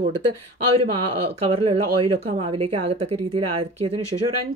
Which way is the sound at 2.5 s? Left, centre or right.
Right.